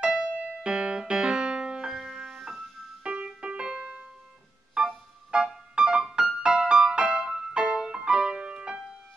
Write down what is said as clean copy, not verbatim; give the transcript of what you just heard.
(no speech)